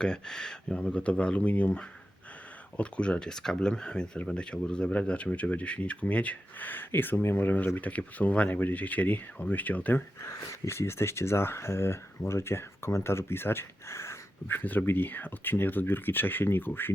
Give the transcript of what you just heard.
I mamy gotowe aluminium. Odkurzacz jest z kablem, więc też będę chciał go rozebrać. Zobaczymy, czy będzie w silniczku miedź. I w sumie możemy zrobić takie podsumowanie, jak będziecie chcieli. Pomyślcie o tym. Jeśli jesteście za, możecie w komentarzu pisać. Byśmy zrobili odcinek z rozbiórki trzech silników.